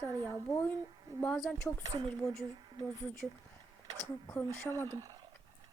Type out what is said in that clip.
Ya bu oyun bazen çok sinir bozucu. Konuşamadım.